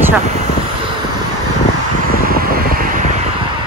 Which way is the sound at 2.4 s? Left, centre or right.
Right.